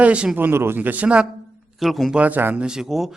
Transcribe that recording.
신분으로, 그러니까 신학을 공부하지 않으시고